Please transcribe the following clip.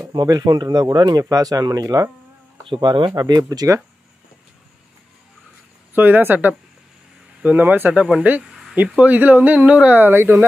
Mobile phone இருந்தால் கூட நீங்கள் ஃப்ளாஷ் ஆன் பண்ணிக்கலாம். ஸோ பாருங்கள், அப்படியே பிடிச்சிக்க. ஸோ இதான் செட்டப். ஸோ இந்த மாதிரி செட்டப் பண்ணிட்டு இப்போ இதில் வந்து இன்னொரு லைட் வந்து